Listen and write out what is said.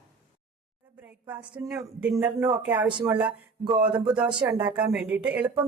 ബ്രേക്ക്ഫാസ്റ്റിനും ഡിന്നറിനും ഒക്കെ ആവശ്യമുള്ള ഗോതമ്പ് ദോശ ഉണ്ടാക്കാൻ വേണ്ടിയിട്ട് എളുപ്പം.